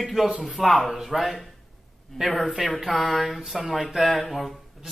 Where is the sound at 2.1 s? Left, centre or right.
Left.